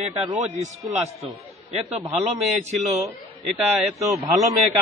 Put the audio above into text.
এটা রোজ স্কুল আসতো, এত ভালো মেয়ে ছিল, এটা এত ভালো মেয়েকে।